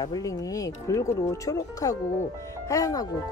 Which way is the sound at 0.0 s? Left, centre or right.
Centre.